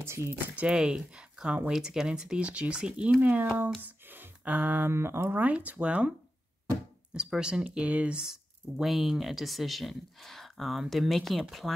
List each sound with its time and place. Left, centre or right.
0.0 s speech: right
0.7 s speech: centre; by 3.4 s right
3.8 s a sound: right
4.6 s speech: right
4.8 s speech: right
5.4 s speech: right
7.2 s speech: centre
7.7 s speech: right
8.2 s speech: centre